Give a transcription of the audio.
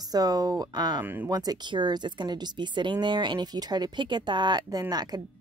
So once it cures, it's going to just be sitting there, and if you try to pick at that, then that could